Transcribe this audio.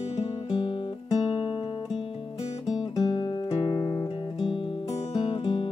(no speech)